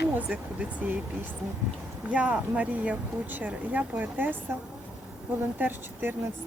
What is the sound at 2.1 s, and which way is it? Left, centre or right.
Speech, centre.